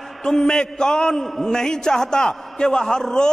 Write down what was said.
तुम में कौन नहीं चाहता कि वह हर रोज।